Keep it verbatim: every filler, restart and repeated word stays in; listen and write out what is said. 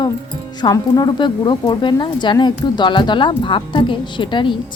সম্পূর্ণরূপে গুঁড়ো করবেন না, যেন একটু দলা দলা ভাব থাকে সেটারই।